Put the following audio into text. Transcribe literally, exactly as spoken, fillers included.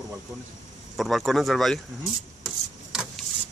Por Balcones. Por Balcones del Valle. Uh-huh.